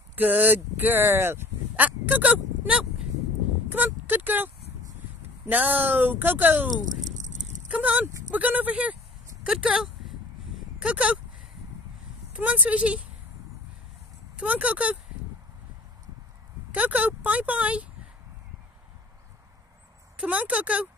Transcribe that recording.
Good girl. Ah, Coco, no. Come on, good girl. No, Coco. Come on, we're going over here. Good girl. Coco. Come on, sweetie. Come on, Coco. Coco, bye-bye. Come on, Coco.